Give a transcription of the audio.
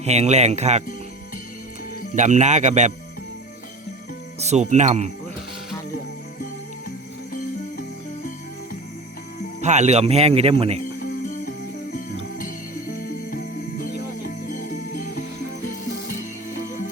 แห้งแล้งคัก ดำนาก็แบบสูบน้ำ โอ้ย ฟ้าเหลื่อม ฟ้าเหลื่อมแฮงอยู่เด้มื้อนี้